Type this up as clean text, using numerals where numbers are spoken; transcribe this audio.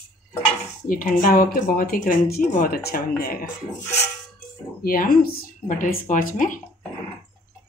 ये ठंडा होके बहुत ही क्रंची, बहुत अच्छा बन जाएगा। ये हम बटर स्कॉच में।